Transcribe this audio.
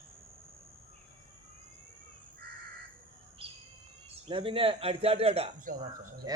എന്നാ പിന്നെ അടിച്ചാട്ട് കേട്ടാ.